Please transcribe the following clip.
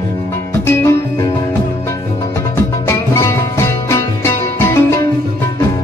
(no speech)